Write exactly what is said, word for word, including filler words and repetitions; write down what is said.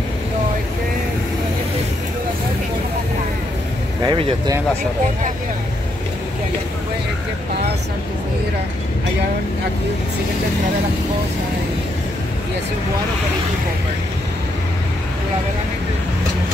No, es que no es este estilo de acá, es Baby, yo estoy en la zona. Que allá tú ves, es que pasan, tú miras, allá aquí siguen detrás de las cosas y, y eso es bueno, pero es cover. Tú la ves la gente.